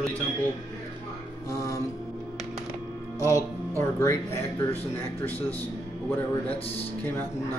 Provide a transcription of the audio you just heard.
Temple. All are great actors and actresses or whatever. That's came out in